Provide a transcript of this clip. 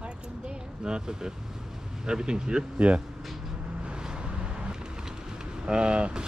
Park in there. No, it's okay. Everything's here? Yeah.